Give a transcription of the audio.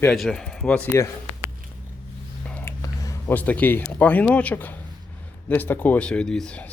Опять же, у вас є ось такий пагіночок. Десь такого ось, дивіться.